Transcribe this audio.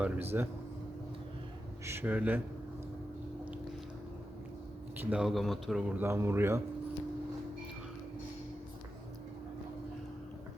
Bize. Şöyle iki dalga motoru buradan vuruyor.